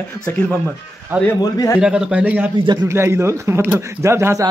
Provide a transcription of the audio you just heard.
शकील मोहम्मद। और ये मौलवी है, का तो पहले ही यहाँ पे इज्जत लूट लिया ये लोग, मतलब जब जहाँ से।